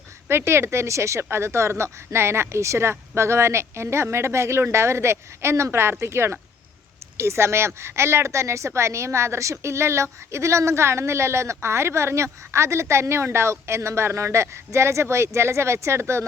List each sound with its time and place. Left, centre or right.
0.3 s a woman's voice: right